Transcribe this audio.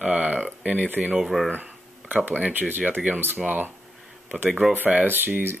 anything over a couple of inches. You have to get them small, but they grow fast. She